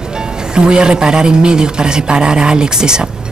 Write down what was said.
No voy a reparar en medios para separar a Alex de esa.